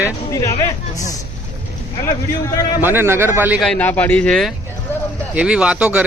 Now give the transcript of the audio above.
મને નગરપાલિકાએ ના પાડી છે એવી વાતો કરે.